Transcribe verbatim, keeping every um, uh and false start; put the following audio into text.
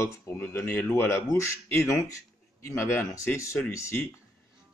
Pour nous donner l'eau à la bouche. Et donc, il m'avait annoncé celui-ci.